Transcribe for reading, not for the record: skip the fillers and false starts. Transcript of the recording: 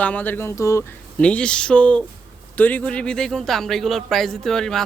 আমাদের কিন্তু নিজস্ব তৈরি করি বিধায় কিন্তু আমরা এগুলোর প্রাইস দিতে পারি।